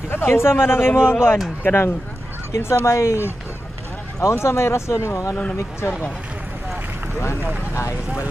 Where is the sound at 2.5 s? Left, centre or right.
Left.